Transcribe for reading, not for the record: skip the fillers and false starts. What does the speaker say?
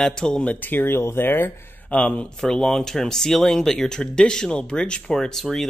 Metal material there for long-term sealing, but your traditional Bridgeports were either